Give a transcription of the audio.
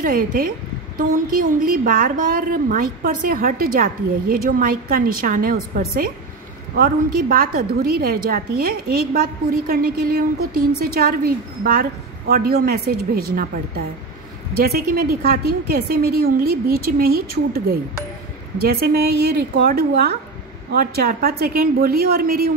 रहे थे तो उनकी उंगली बार बार माइक पर से हट जाती है, ये जो माइक का निशान है उस पर से, और उनकी बात अधूरी रह जाती है। एक बात पूरी करने के लिए उनको 3 से 4 बार ऑडियो मैसेज भेजना पड़ता है। जैसे कि मैं दिखाती हूँ कैसे मेरी उंगली बीच में ही छूट गई। जैसे मैं ये रिकॉर्ड हुआ और 4-5 सेकेंड बोली और मेरी।